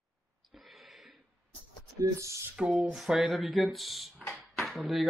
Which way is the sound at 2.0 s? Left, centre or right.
Right.